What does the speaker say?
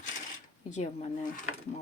Є в мене.